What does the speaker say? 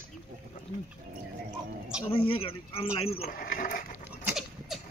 अब ये गाड़ी हम लाइन करो।